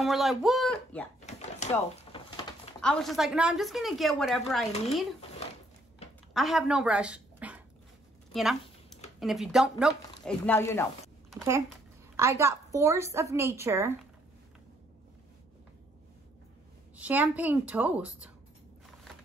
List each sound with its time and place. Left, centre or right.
0.0 s speech: centre
1.2 s a sound: centre
2.8 s a woman's voice: centre
6.3 s a woman's voice: centre
8.3 s a sound: centre
9.2 s a woman's voice: centre
11.3 s a child's voice: centre
16.9 s a woman's voice: centre